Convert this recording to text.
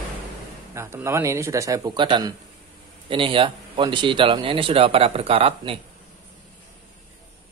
Nah teman-teman, ini sudah saya buka dan ini ya kondisi dalamnya ini sudah pada berkarat nih.